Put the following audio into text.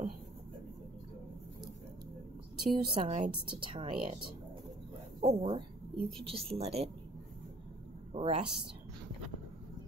Two sides to tie it. Or you could just let it rest.